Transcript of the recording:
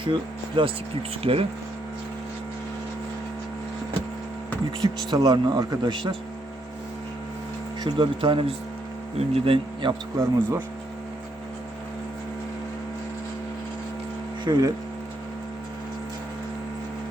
Şu plastik yüksükleri, yüksük çıtalarını arkadaşlar. Şurada bir tane biz önceden yaptıklarımız var. Şöyle.